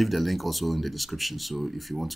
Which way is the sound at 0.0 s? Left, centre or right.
Centre.